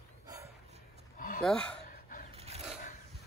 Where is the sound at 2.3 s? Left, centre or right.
Centre.